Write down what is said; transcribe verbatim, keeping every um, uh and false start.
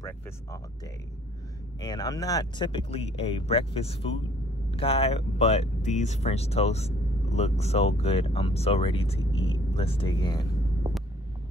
Breakfast all day. And I'm not typically a breakfast food guy, but these French toasts look so good. I'm so ready to eat. Let's dig in.